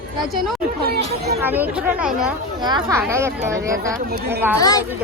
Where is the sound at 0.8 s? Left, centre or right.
Right.